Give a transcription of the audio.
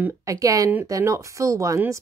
Again, they're not full ones,